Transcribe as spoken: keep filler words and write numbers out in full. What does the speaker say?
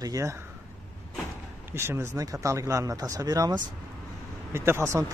Ishimizni kataloglarini tashlab beramiz. Bitta fason.